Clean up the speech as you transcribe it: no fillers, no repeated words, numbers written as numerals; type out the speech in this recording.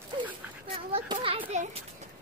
Now look what I did.